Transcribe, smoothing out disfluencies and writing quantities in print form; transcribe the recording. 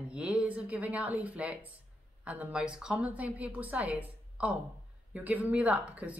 Years of giving out leaflets, and the most common thing people say is, oh, you're giving me that because